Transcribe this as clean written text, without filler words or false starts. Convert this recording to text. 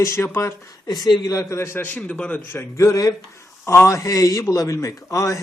Yapar. Sevgili arkadaşlar, şimdi bana düşen görev AH'yi bulabilmek. AH.